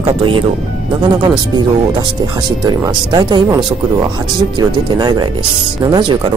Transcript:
中といえど、なかなかのスピードを出して走っております。だいたい今の速度は80キロ出てないぐらいです。70か。